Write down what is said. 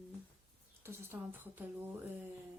To zostałam w hotelu.